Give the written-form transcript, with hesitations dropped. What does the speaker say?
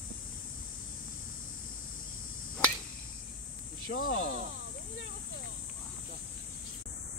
Good shot. 너무 잘 갔어요.